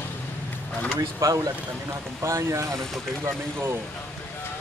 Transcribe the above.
A Luis Paula, que también nos acompaña, a nuestro querido amigo